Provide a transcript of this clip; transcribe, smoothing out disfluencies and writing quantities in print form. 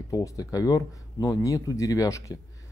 Толстый ковер, но нету деревяшки.